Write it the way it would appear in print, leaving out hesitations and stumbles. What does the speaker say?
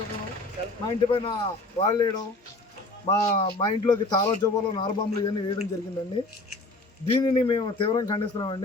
మా ఇంటి పైన రాళ్ళు వేయడం, మా ఇంట్లోకి తాళ జోబర్లు నారబాంబులు ఇవన్నీ వేయడం జరిగిందండి. దీనిని మేము తీవ్రంగా ఖండిస్తున్నామండి.